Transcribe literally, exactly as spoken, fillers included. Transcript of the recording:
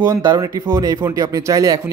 Phone দারুণ একটি phone. এই ফোনটি আপনি চাইলে এখনই।